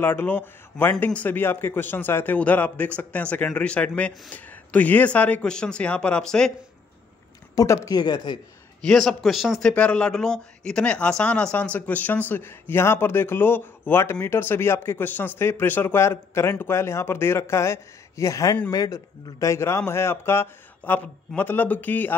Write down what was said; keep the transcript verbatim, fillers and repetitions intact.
लाडलों। Winding से भी आपके क्वेश्चंस आए थे, उधर आप देख सकते हैं सेकेंडरी साइड में। तो ये सारे क्वेश्चंस यहाँ पर आपसे पुटअप किए गए थे। ये सब क्वेश्चंस थे प्यारे लाडलों, इतने आसान आसान से क्वेश्चंस। यहाँ पर देख लो, वाट मीटर से भी आपके क्वेश्चंस थे, pressure coil, current coil यहाँ पर दे रखा है। ये हैंडमेड डायग्राम है आपका, आप मतलब कि।